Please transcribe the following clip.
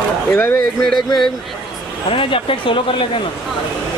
ए भाई, एक मिनट, एक मिनट। अरे जी, आपका एक सोलो कर लेते हैं ना।